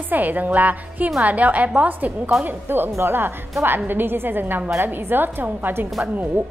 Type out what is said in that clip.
Sẻ rằng là khi mà đeo AirPods thì cũng có hiện tượng đó là các bạn đi trên xe giường nằm và đã bị rớt trong quá trình các bạn ngủ.